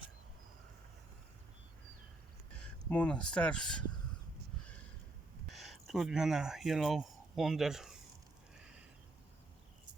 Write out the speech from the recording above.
Mona Stars. Tu odmiana Yellow Wonder.